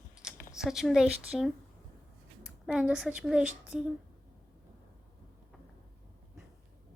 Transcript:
Saçımı değiştireyim. Bence saçımı değiştireyim.